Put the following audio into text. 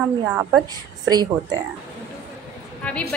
हम यहाँ पर फ्री होते हैं। अभी।